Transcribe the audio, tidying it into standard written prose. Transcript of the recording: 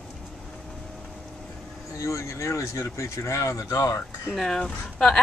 You wouldn't get nearly as good a picture now in the dark. No. Well,